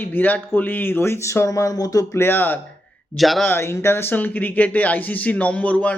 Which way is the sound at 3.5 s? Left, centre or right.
Left.